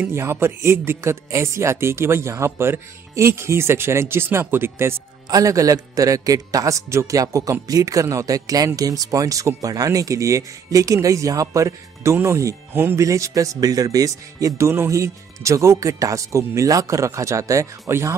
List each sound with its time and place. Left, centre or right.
0.1 s speech: right
5.3 s a man's voice: right
14.7 s speech: right